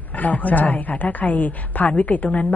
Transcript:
เราเข้าใจค่ะ ถ้าใครผ่านวิกฤตตรงนั้น